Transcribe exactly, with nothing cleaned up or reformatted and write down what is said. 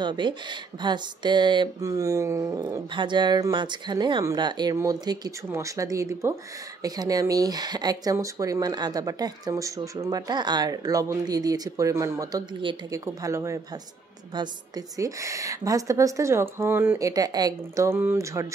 হবে। ভাজতে ভাজার মাঝখানে আমরা এর মধ্যে কিছু মশলা দিয়ে দিব। এখানে আমি এক চামচ পরিমাণ আদা বাটা, এক চামচ রসুন বাটা আর লবণ দিয়ে দিয়েছি পরিমাণ মতো। দিয়ে এটাকে খুব ভালোভাবে ভাজ ভাজতেছি। ভাজতে ভাজতে যখন এটা একদম ঝরঝরে।